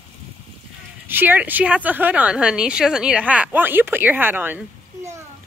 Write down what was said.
She has a hood on, honey. She doesn't need a hat. Why don't you put your hat on? No.